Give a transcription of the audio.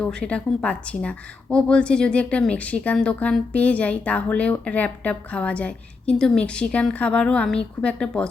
সেরকম পাচ্ছি না। ও বলছে যদি একটা মেক্সিকান দোকান পেয়ে যাই তাহলেও র্যাপ ট্যাপ খাওয়া যায়, কিন্তু মেক্সিকান খাবারও আমি খুব একটা।